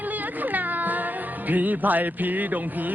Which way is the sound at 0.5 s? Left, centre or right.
Right.